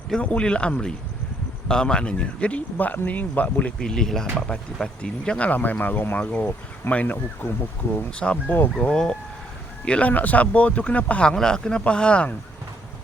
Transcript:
Dengan ulil amri. Maknanya. Jadi bab ni bab boleh pilih lah bab parti-parti ni. Janganlah main marah-marah, main nak hukum-hukum. Sabar kok. Yelah, nak sabar tu kena faham lah, kena faham.